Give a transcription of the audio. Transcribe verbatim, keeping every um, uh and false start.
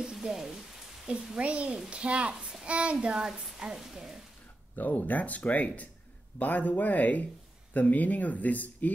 Today. It's raining cats and dogs out there. Oh, that's great. By the way, the meaning of this.